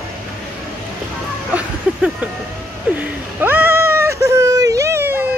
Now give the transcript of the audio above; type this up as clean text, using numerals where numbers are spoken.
Wow! Yay!